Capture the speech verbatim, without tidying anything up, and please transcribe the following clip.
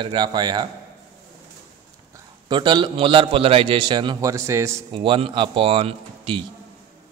Graph आहे हा total molar polarization versus one upon T.